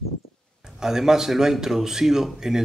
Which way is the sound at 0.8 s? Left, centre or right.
Centre.